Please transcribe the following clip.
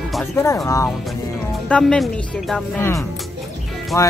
味気ないよな、本当に。断面見して、断面。うん。は